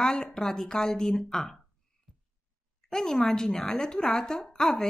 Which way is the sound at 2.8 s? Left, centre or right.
Centre.